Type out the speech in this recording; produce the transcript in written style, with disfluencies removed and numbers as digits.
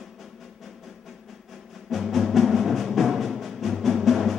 (no speech)